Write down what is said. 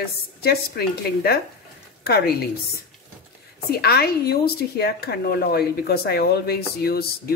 Just sprinkling the curry leaves. See, I used here canola oil because I always use.